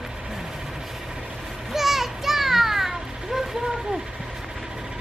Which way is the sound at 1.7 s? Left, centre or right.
Centre.